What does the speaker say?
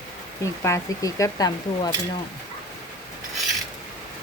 ปิ้งปลาสิกินกับตำถั่วพี่น้อง